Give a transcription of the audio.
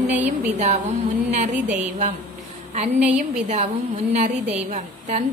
அன்னையும் பிதாவும் முன்னறி தெய்வம். அன்னையும் பிதாவும் முன்னறி தெய்வம். தன்.